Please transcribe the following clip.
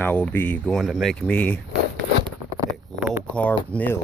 I will be going to make me a low carb meal.